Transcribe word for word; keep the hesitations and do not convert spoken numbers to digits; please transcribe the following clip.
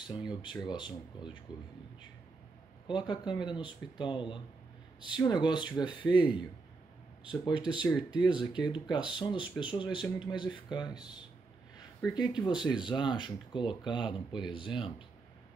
Estão em observação por causa de Covid. Coloca a câmera no hospital lá. Se o negócio estiver feio, você pode ter certeza que a educação das pessoas vai ser muito mais eficaz. Por que que vocês acham que colocaram, por exemplo,